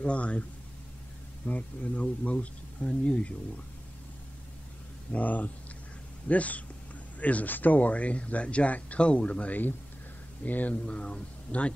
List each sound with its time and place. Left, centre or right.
0.0 s speech: left
5.1 s speech: left
10.9 s speech: left